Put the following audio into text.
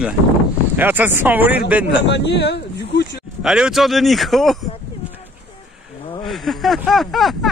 Elle est en train de s'envoler le ben là. Manier, hein, du coup, tu... Allez, autour de Nico.